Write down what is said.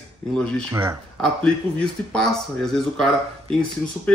Em logística. Aplica o visto e passa. E às vezes o cara tem ensino superior.